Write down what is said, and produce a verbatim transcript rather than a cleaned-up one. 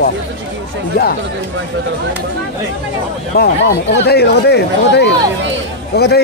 Y ya. Vamos, vamos, lo que te digo, lo que te digo, lo que te digo. Lo que te digo.